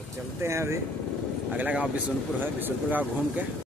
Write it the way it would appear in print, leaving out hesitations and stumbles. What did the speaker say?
चलते हैं अभी अगला गांव बिशुनपुर है, बिशुनपुर गांव घूम के।